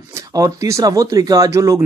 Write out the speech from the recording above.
और तीसरा वो तरीका जो लोग।